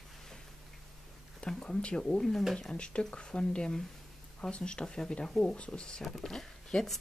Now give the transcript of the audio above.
Dann kommt hier oben nämlich ein Stück von dem Außenstoff ja wieder hoch, so ist es ja gedacht. Jetzt